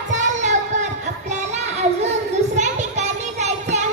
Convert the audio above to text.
चल लवकर, आपल्याला अजून दुसऱ्या ठिकाणी जायचे.